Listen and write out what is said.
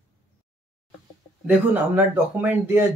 দেখুন, আপনার ডকুমেন্ট দেওয়ার